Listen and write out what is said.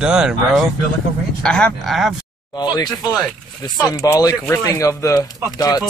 Done, bro. I feel like a rancher. I have Chick-fil-A. The symbolic ripping of the dots.